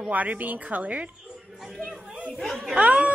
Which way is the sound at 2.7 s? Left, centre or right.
Right.